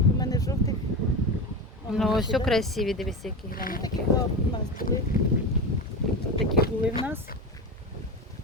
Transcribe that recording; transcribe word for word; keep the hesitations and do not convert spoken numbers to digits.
У мене жовтих. Ну, ось красиві, дивись, які, глянь. Ну, такі у нас були. Такі були в нас.